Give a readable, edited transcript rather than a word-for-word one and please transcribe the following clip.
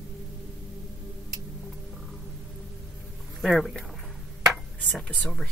There we go. Set this over